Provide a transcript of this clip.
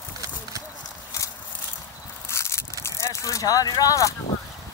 哎，苏强，你让着。